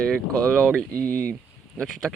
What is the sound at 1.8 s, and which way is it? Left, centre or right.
Speech, centre.